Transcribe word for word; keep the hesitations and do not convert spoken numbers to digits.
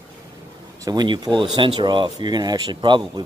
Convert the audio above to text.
So when you pull the sensor off, you're gonna actually probably